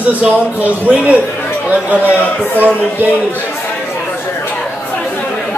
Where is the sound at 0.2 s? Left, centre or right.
Right.